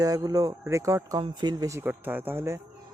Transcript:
জায়গাগুলো রেকর্ড কম ফিল বেশি করতে হয়, তাহলে।